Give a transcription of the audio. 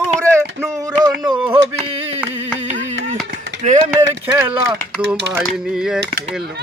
নূরে নূর নবী, প্রেমের খেলা তোমায় নিয়ে খেলবো।